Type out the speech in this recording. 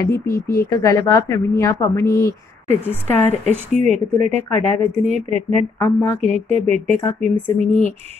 PPE එක ගලවා පැමිණියා පමණි. රෙජිස්ට්‍රාර් HDU එක තුළට කඩා වැදුනේ ප්‍රෙග්නන්ට් අම්මා කෙනෙක්ට බෙඩ් එකක් විමසමිනි.